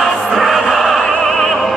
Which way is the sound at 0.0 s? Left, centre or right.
Centre.